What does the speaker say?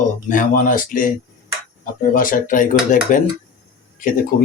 মেহমান আসলে আপনার বাসায় ট্রাই করে দেখবেন, খেতে খুবই।